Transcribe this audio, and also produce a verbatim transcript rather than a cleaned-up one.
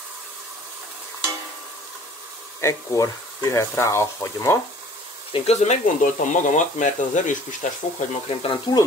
Ekkor jöhet rá a hagyma. Én közben meggondoltam magamat, mert ez az erős pistás fokhagymakrém talán túl.